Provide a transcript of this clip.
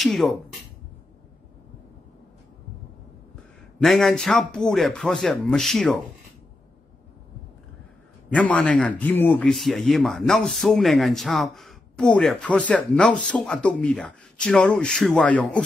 ရှိတော့ဘူး။ နိုင်ငံခြားပို့တဲ့ process မရှိတော့ဘူး။ မြန်မာနိုင်ငံ ဒီမိုကရေစီအရေးမှာ နောက်ဆုံး နိုင်ငံခြားပို့တဲ့ process နောက်ဆုံးအသုတ်မိတာ ကျွန်တော်တို့ ရွှေဝါရောင်